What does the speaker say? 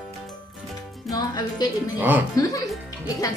No, I will get in minute. Ah. You can.